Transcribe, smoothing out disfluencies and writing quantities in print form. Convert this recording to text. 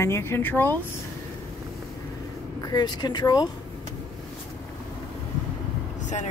Menu controls, cruise control, center.